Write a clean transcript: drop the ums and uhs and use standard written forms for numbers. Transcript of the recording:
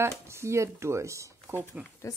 Hier durch gucken. Das